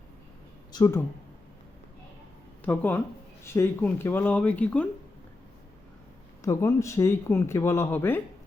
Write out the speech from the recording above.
ছোট, তখন সেই কোণকে বলা হবে কি কোণ? তখন সেই কোণকে বলা হবে